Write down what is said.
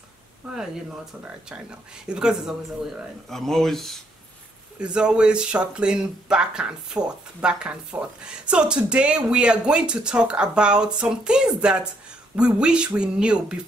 Why are you not on our channel? It's because it's always away, right? I'm always. It's always shuttling back and forth, back and forth. So today we are going to talk about some things that we wish we knew before.